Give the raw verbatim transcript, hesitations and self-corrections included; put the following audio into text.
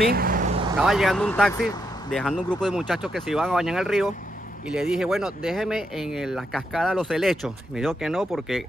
Estaba llegando un taxi, dejando un grupo de muchachos que se iban a bañar en el río, y le dije, bueno, déjeme en la cascada Los Helechos. Me dijo que no, porque